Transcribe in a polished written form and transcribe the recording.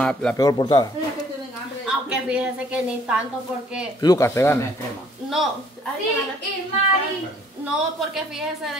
La peor portada. Aunque fíjese que ni tanto porque... Lucas te gana. No. Sí, y Mari. No, porque fíjese.